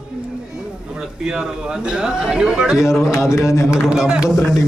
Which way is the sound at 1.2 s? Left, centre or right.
Centre.